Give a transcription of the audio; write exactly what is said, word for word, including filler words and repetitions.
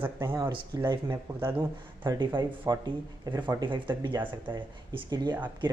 सकते हैं। और इसकी लाइफ मैं आपको बता दूं thirty five, forty या फिर फोर्टी फाइव तक भी जा सकता है। इसके लिए आपकी।